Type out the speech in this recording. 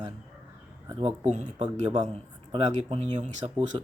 At huwag pong ipagyabang at palagi po ninyong isapuso.